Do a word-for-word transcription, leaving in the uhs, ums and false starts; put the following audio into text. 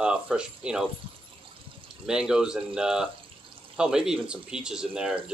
Uh, fresh, you know, mangoes and, uh, hell, maybe even some peaches in there.